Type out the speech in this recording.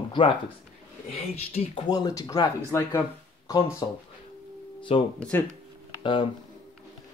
Graphics, HD quality graphics, like a console. So that's it.